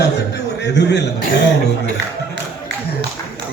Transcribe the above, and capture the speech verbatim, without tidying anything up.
எதுவுமே இல்லை. அந்த படம் ஒன்று வந்து.